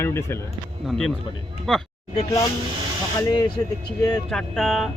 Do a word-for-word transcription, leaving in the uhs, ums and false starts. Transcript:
Minority সেলের ধন্যবাদ। TMC party. বাহ। দেখলাম সকালে এসে দেখছি যে চারটা।